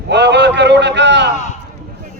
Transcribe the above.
वळवळ करू नका.